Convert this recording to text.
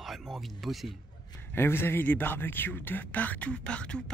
Vraiment envie de bosser. Et vous avez des barbecues de partout, partout,